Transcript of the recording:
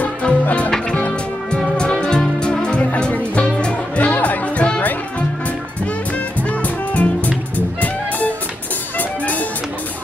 Yeah, he's doing great.